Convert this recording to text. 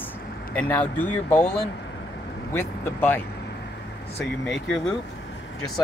And now do your bowline with the bite. So you make your loop just